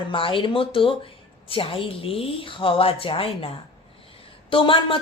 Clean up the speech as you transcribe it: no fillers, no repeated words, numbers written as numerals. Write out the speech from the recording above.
মায়ের মতো চাইলেই হওয়া যায় না। তোমার মতো।